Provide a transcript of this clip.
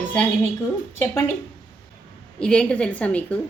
తెలుసా అండి మీకు? చెప్పండి, ఇదేంటో తెలుసా మీకు?